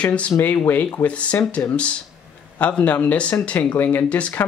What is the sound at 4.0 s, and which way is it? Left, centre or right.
Speech, left.